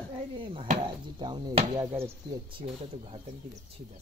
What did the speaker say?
अरे महाराज जी, town area अगर इतनी अच्छी होता तो घाटन की अच्छी।